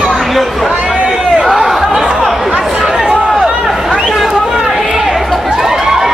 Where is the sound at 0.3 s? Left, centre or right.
Centre.